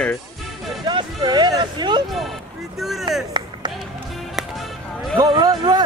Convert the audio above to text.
Jasper, that's you? We do this! Go, run, run!